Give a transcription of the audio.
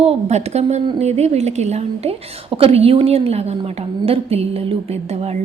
బతుకమ్మ అనేది వీళ్ళకి ఎలా అంటే ఒక రియూనియన్ లాగా అనమాట. అందరూ పిల్లలు, పెద్దవాళ్ళు.